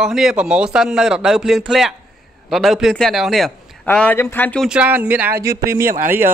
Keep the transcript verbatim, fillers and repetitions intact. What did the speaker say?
គ្នា promotion នៅរដូវភ្លៀងធ្លាក់ រដូវភ្លៀងធ្លាក់អ្នកនរគ្នា អឺខ្ញុំថែមជូនច្រើន មានអាវយឺត premium អានេះ។